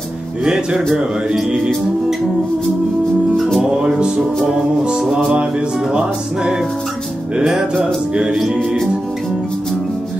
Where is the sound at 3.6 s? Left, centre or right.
Centre.